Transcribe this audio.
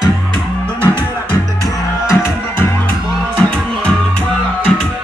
No hay manera que te quiera. Siempre prendo un porro saliendo de la escuela.